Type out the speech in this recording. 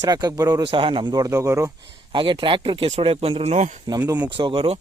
ಹಾಕಕ್ಕೆ ಬರೋರು ಸಹ ನಮ್ದು ಹೊಡೆದೋಗೋರು. ಹಾಗೆ ಟ್ರ್ಯಾಕ್ಟ್ರ್ ಕೆಸರು ಹೊಡ್ಯಕ್ಕೆ ಬಂದ್ರೂ ನಮ್ಮದು ಮುಗಿಸೋಗೋರು.